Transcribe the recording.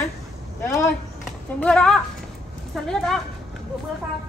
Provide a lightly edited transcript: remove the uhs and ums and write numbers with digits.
Trời ơi, trời mưa đó, sân nước đó, vừa mưa xong.